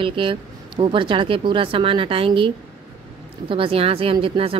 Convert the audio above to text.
के ऊपर चढ़ के पूरा सामान हटाएंगी। तो बस यहाँ से हम जितना।